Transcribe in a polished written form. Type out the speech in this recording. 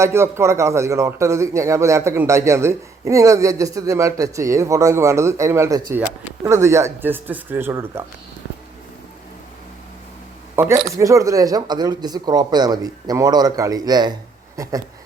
ഉണ്ടാക്കിയതൊക്കെ അവിടെ കാണാൻ സാധിക്കും കേട്ടോ. ഒട്ടനവധി ഞാൻ ഇപ്പോൾ നേരത്തെ ഉണ്ടാക്കിയത്. ഇനി നിങ്ങൾ എന്ത് ചെയ്യുക? ജസ്റ്റ് ഇതിന് മേലെ ടച്ച് ചെയ്യുക. ഏത് ഫോട്ടോ നിങ്ങൾക്ക് വേണ്ടത് അതിന് മേലെ ടച്ച് ചെയ്യുക. നിങ്ങൾ എന്ത് ചെയ്യുക? ജസ്റ്റ് സ്ക്രീൻഷോട്ട് എടുക്കുക. ഓക്കെ, സ്ക്രീൻഷോട്ട് എടുത്തതിന് ശേഷം അതിനോട് ജസ്റ്റ് ക്രോപ്പ് ചെയ്താൽ മതി. നമ്മോടെ ഓരോ കളി അല്ലേ?